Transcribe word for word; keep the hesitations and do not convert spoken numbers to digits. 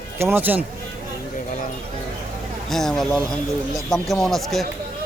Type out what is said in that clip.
কেমন আছেন? হ্যাঁ ভালো, আলহামদুলিল্লাহ। দাম কেমন আজকে?